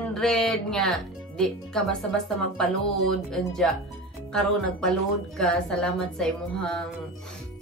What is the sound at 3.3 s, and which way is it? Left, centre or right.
A woman's voice, centre.